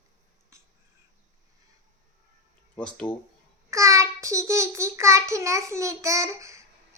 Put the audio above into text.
वस्तू. काठी घ्यायची, काठी नसली तर.